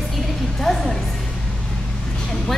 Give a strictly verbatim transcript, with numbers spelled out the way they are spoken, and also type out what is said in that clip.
Even if he does notice me. And